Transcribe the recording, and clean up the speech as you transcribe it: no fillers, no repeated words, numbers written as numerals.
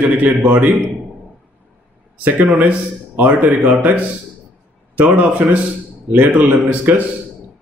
Geniculate body. Second one is auditory cortex. Third option is lateral lemniscus.